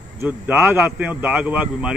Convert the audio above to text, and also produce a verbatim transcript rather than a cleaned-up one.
जो दाग आते हैं, वो दाग वाग बीमारी।